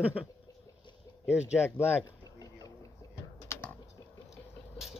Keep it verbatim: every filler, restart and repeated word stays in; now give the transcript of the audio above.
Here's Jack Black.